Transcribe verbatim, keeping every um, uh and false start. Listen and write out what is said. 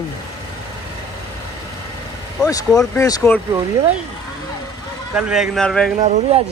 ओ Scorpio Scorpio हो रही है भाई, कल वैगनार वैगनार हो रही है आज।